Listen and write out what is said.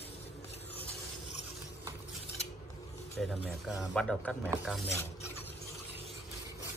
Đây là mẻ, bắt đầu cắt mẻ cam mèo.